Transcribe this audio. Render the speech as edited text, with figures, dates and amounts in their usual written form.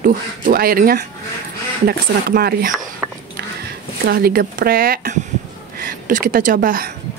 Tuh airnya udah kesana kemari. Setelah digeprek, terus kita coba.